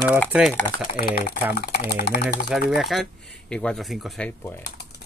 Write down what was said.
2, 3 no es necesario viajar, y 4, 5, 6 pues.